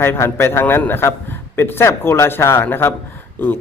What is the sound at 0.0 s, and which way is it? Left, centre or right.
A man's voice, left.